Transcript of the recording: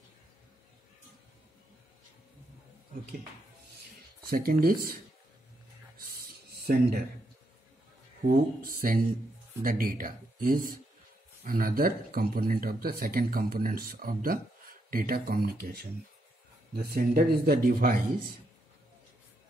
Okay. Second is sender, who send the data, is another component of the second components of the data communication. The sender is the device.